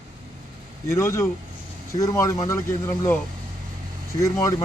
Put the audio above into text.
ఈరోజు చిగురుమామిడి మండల కేంద్రంలో చిగురుమామిడి.